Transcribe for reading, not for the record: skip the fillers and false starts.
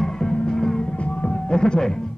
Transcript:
Escuche.